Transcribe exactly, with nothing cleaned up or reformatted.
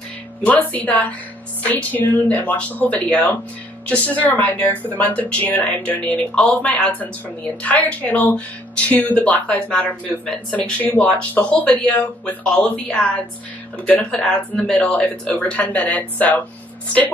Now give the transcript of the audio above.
If you want to see that, stay tuned and watch the whole video. Just as a reminder, for the month of June, I am donating all of my AdSense from the entire channel to the Black Lives Matter movement. So make sure you watch the whole video with all of the ads. I'm gonna put ads in the middle if it's over ten minutes, so stick